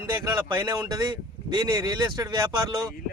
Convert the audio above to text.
100 ఎకరాల పైనే ఉంటుంది. దీన్ని రియల్ ఎస్టేట్ వ్యాపారులు